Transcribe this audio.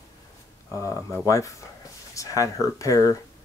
My wife has had her pair.